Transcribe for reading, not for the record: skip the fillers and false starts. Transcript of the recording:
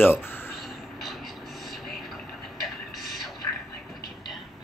Poisonous slave got by the devil himself, I don't like wicked down.